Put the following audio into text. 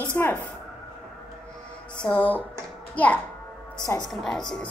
Smurf. So yeah, size comparison.